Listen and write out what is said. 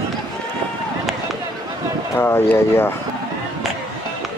Ay, ay, ay.